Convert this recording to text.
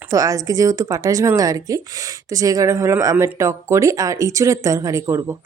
তো আজকে যেহেতু পাটাশ ভাঙা আর কি, তো সেই কারণে ভাবলাম আমের টক করি আর ইঁচড়ের তরকারি করব।